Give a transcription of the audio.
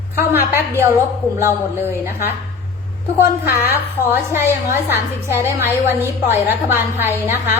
เข้ามาแป๊บเดียวลบกลุ่มเราหมดเลยนะคะ ทุกคนคะขอแชร์อย่างน้อย 30 แชร์ได้ไหมวันนี้ปล่อยรัฐบาลไทยนะคะ